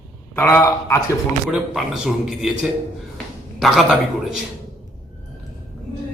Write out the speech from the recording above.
তারা আজকে ফোন করে প্রাণনাশের হুমকি দিয়েছে, টাকা দাবি করেছে।